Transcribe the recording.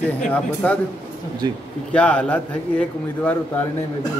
आप बता दो जी कि क्या हालात है कि एक उम्मीदवार उतारने में भी।